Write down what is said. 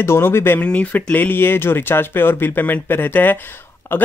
दोनों भी बेनिफिट ले लिए जो रिचार्ज पे और बिल पेमेंट पे रहते हैं। अगर